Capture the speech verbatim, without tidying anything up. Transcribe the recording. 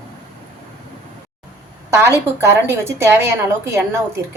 தாளிப்பு கரண்டி வச்சு தேவையான அளவுக்கு எண்ணெய் ஊற்றிருக்கேன்.